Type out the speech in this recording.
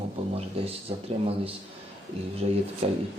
бо може десь затримались, і вже є така.